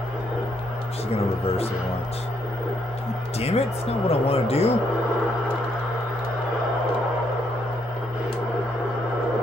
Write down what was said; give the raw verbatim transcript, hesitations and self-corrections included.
She's gonna reverse it, watch. God damn it, it's not what I want to do.